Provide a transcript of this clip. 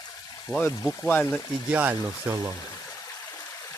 Ловить буквально ідеально, все ловить.